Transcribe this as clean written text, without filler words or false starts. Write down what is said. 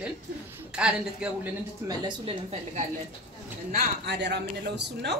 ቃል እንድትገቡልን፣ እንድትመለሱልን እንፈልጋለን እና አደራ የምንለው እሱን ነው።